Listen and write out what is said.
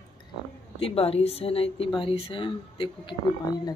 इतनी बारिश है ना, इतनी बारिश है, देखो कितनी पानी लग।